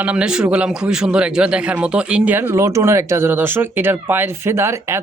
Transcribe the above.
নাম নিয়ে শুরু করলাম। খুবই সুন্দর এক জোড়া দেখার মতো ইন্ডিয়ান লোটনের একটা জোড়া দর্শক। এটার পায়ের ফেদার।